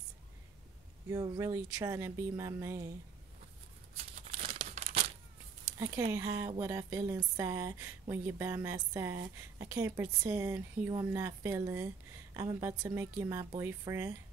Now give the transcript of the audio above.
You're really trying to be my man. I can't hide what I feel inside when you're by my side. I can't pretend you I'm not feeling. I'm about to make you my boyfriend.